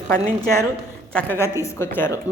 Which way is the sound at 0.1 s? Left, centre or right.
Centre.